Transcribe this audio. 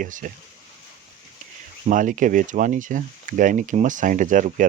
હશે. માલિકે વેચવાની છે. ગાયની કિંમત 60,000 રૂપિયા.